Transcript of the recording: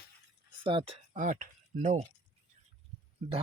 7, 8, 9, 10.